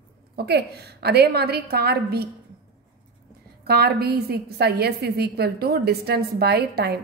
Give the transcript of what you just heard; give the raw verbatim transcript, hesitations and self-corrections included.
Okay, அதே மாதிரி car B car B is S is equal to distance by time.